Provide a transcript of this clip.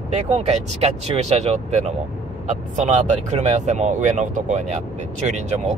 で、今回地下駐車場っていうのもあって、そのあたり車寄せも上のところにあって、駐輪場も。